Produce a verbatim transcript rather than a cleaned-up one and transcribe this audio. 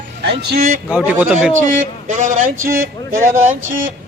ऐंशी. गावठी कोथिंबीर. ऐंशी, एक हजार ऐंशी, एक हजार ऐंशी.